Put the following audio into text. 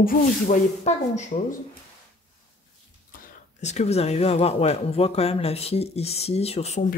Donc vous, vous y voyez pas grand-chose. Est-ce que vous arrivez à voir? Ouais, on voit quand même la fille ici sur son bureau.